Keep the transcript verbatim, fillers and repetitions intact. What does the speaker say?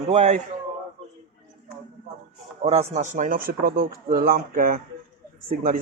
Wave oraz nasz najnowszy produkt, lampkę sygnalizacyjną.